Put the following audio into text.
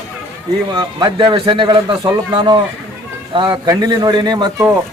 ಈ ಮದ್ಯ ವ್ಯಸನಿಗಳಂತ ಸ್ವಲ್ಪ ನಾನು ಕಣ್ಣಿಲಿ ನೋಡೀನಿ ಮತ್ತು.